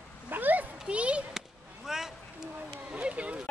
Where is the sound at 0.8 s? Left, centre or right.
Right.